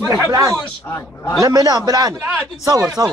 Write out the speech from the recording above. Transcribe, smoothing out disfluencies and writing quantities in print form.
ما نحبوش. لميناهم بالعاني. صور صور.